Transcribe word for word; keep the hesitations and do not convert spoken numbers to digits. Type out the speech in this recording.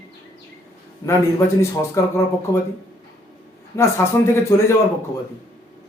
না নির্বাচনী সংস্কার করার পক্ষপাতী, না শাসন থেকে চলে যাওয়ার পক্ষপাতী।